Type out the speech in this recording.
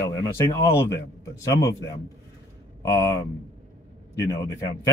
I'm not saying all of them, but some of them, you know, they found